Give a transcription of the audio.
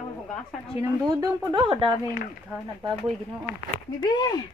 Hugasan. Sinong Dudong po do, daming nagbaboy Ginoon. Bibi.